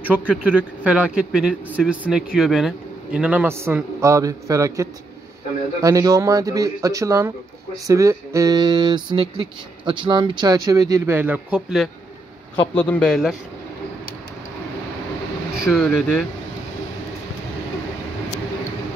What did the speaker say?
Çok kötülük, felaket beni, sivrisinek yiyor beni. İnanamazsın abi, felaket. Hani normalde bir açılan sineklik açılan bir çerçeve değil beyler. Komple kapladım beyler. Şöyle de.